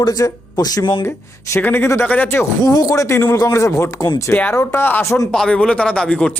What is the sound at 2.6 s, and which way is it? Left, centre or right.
Speech, left.